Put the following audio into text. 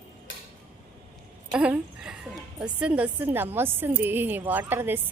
వస్తుంది వస్తుంది, అమ్మ వస్తుంది, వాటర్ తెస్తుంది.